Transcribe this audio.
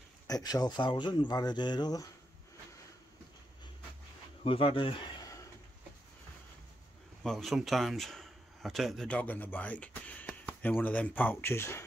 XL1000 Varadero. We've had a, well, sometimes I take the dog on the bike in one of them pouches.